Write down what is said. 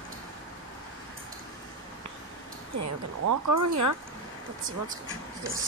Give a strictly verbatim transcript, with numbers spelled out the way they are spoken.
Okay, we're gonna walk over here. Let's see what's this.